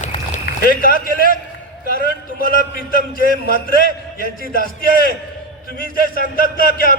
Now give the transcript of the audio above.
हे का केले? कारण तुम्हाला प्रीतम जे म्हात्रे यांची धास्ती आहे. तुम्ही जे सांगतात ना की.